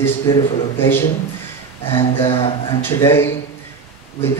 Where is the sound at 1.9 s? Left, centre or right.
Centre.